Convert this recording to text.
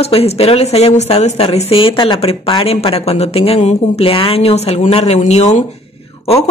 Pues espero les haya gustado esta receta, la preparen para cuando tengan un cumpleaños, alguna reunión o